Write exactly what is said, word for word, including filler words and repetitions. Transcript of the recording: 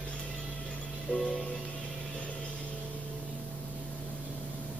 (no speech)